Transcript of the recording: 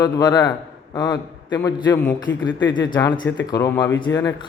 દ્વારા તેમજ જે મૌખિક રીતે જે જાણ છે તે કરવામાં આવી છે અને.